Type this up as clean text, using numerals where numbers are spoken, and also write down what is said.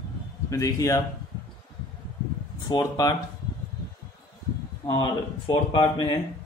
इसमें देखिए आप फोर्थ पार्ट, और फोर्थ पार्ट में है।